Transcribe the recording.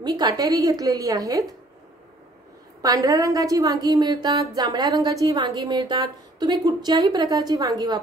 मी काटेरी घेतलेली आहेत. पांढऱ्या रंगाची वांगी मिळतात, जांभळ्या रंगाची वांगी मिळतात, तुम्ही कुठच्याही प्रकारची वांगी वापरू.